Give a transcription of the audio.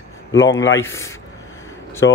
Long life. So.